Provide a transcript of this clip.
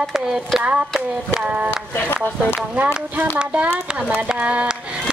เปปลาเปปลา พอสวยต้องงาดูธรรมดาธรรมดา